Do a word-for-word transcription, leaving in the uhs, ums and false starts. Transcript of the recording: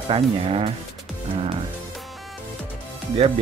Biasanya, nah, dia.